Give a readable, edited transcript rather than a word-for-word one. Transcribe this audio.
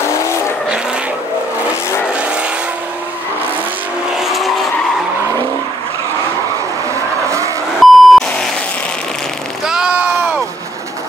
Go!